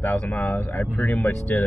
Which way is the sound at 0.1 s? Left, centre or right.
Left.